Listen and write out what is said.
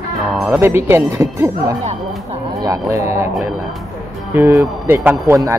อ๋อแล้วเบบี้เกนเต้นไหม อยากลงสระ อยากเล่นอยากเล่นละ คือเด็กบางคนอาจ